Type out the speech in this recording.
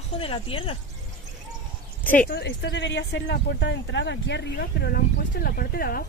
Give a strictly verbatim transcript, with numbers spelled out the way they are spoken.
De la tierra. Sí. Esto, esto debería ser la puerta de entrada aquí arriba, pero la han puesto en la parte de abajo.